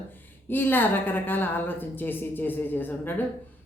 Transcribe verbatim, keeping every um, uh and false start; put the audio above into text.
ఇలా రకరకాల ఆలోచన చేసి చేసి చేసి ఉంటాడు.